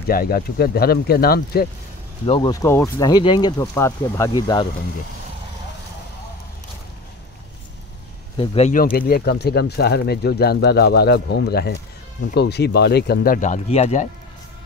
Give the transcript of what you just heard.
जाएगा, क्योंकि धर्म के नाम से लोग उसको वोट नहीं देंगे तो पाप के भागीदार होंगे। फिर गैयों के लिए कम से कम शहर में जो जानवर आवारा घूम रहे हैं उनको उसी बाड़े के अंदर डाल दिया जाए।